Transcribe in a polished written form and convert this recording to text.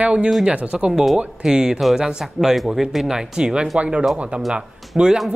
Theo như nhà sản xuất công bố thì thời gian sạc đầy của viên pin này chỉ loanh quanh đâu đó khoảng tầm là 15 phút.